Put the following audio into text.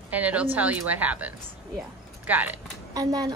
And it'll tell you what happens. Yeah. Got it. And then